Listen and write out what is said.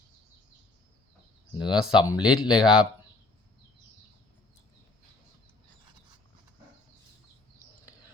เนื้อสำริดเลยครับ